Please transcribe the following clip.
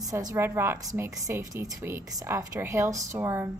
Says Red Rocks makes safety tweaks after hailstorm.